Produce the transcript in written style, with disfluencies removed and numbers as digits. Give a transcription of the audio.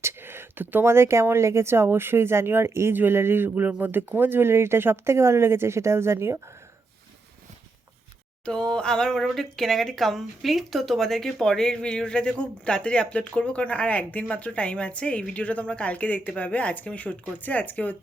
তো তোমাদের কেমন লেগেছে অবশ্যই জানিও, আর এই জুয়েলারিগুলোর মধ্যে কোন জুয়েলারিটা সব থেকে ভালো লেগেছে সেটাও জানিও। তো আমার মোটামুটি কেনাকাটি কমপ্লিট। তো তোমাদেরকে পরের ভিডিওটাতে খুব তাড়াতাড়ি আপলোড করবো, কারণ আর একদিন মাত্র টাইম আছে। এই ভিডিওটা তোমরা কালকে দেখতে পাবে, আজকে আমি শ্যুট করছি। আজকে।